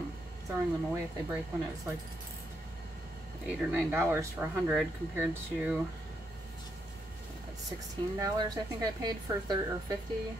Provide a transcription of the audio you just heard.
Throwing them away if they break when it was like $8 or $9 for 100 compared to $16 I think I paid for 30 or 50.